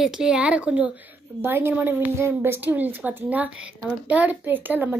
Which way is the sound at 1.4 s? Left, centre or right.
Right.